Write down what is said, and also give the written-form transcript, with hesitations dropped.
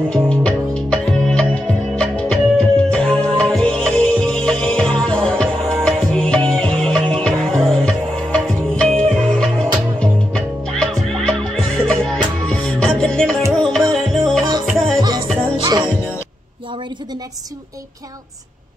I've been in my room, but I know outside there's sunshine. Y'all ready for the next 2 8 counts?